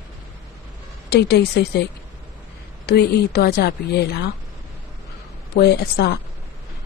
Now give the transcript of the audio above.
တိတ်တိတ်ဆိတ်ဆိတ်သွေးအေးသွားကြပြီတဲ့လား။ပွဲအစ။